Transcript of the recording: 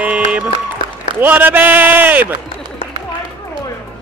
What a babe!